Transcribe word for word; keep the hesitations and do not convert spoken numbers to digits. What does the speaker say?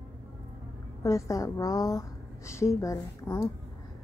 What is that? Raw shea butter. Oh.